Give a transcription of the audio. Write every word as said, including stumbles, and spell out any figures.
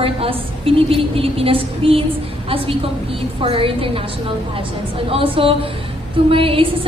Us Binibining Pilipinas Queens as we compete for our international pageants. And also to my Aces.